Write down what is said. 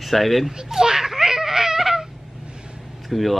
Excited? Yeah. It's gonna be a lot.